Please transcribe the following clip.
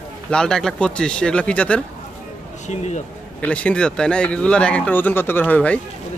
লালটা 1,25,000। এগুলো কি জাতের? সিন্ধি জাত। এগুলো সিন্ধি জাত, তাই না? এগুলোর এক একটার ওজন কত করে হবে ভাই?